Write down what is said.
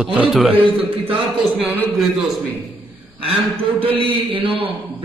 Kritarthosmi, anugrihitosmi. I am totally,